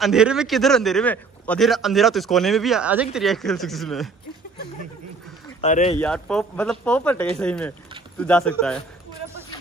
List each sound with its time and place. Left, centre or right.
0.0 s a man's voice: centre
5.6 s speech: left
5.9 s a man's voice: centre